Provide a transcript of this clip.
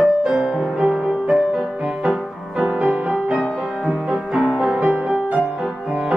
(no speech)